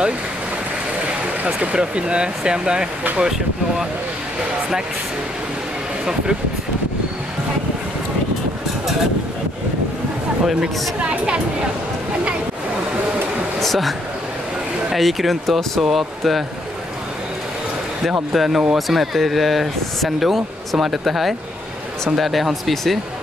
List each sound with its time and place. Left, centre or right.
1.2 s speech: right
10.4 s speech: centre
11.0 s speech: right
13.6 s speech: centre
15.0 s speech: centre
18.3 s speech: centre